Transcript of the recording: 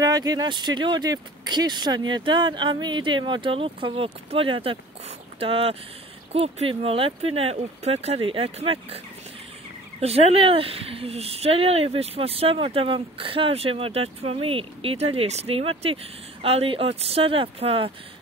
Dragi naši ljudi, kišan je dan, a mi idemo do Lukovog polja da kupimo lepine u pekari Ekmek. Željeli bismo samo da vam kažemo da ćemo mi i dalje snimati, ali od sada pa